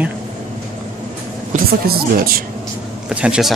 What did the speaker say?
Who the fuck is this bitch? Pretentious.